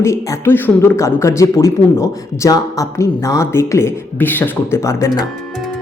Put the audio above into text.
এতই সুন্দর কারুকার্যে পরিপূর্ণ যা আপনি না দেখলে বিশ্বাস করতে পারবেন না।